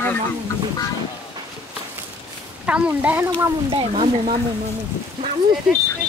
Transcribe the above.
मुंडा है ना, मामुंडा है। मामू मामू मामू मामू।